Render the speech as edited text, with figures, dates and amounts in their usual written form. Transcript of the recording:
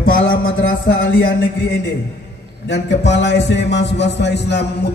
Kepala Madrasah Aliyah Negeri Ende dan Kepala SMA Swasta Islam.